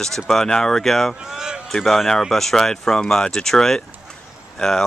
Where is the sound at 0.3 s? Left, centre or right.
Centre.